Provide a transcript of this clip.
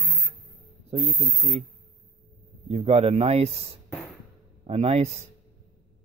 So you can see you've got a nice